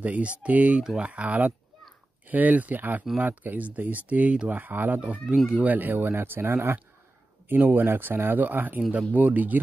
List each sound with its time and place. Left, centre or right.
0.0 s speech: right
5.0 s speech: right